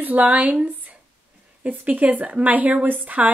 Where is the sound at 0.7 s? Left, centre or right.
Right.